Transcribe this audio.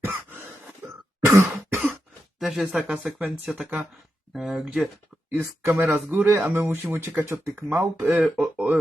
Też jest taka sekwencja taka, gdzie jest kamera z góry, a my musimy uciekać od tych małp.